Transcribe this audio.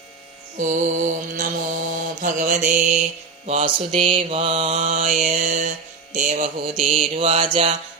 ഓം നമോ ഭഗവതേ വാസുദേവായ. ദേവഹൂതിരുവാച.